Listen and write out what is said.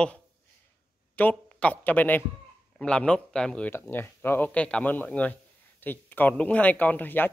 Chốt cọc cho bên em làm nốt rồi em gửi tận nhà. Rồi ok, cảm ơn mọi người. Thì còn đúng hai con thôi, giá.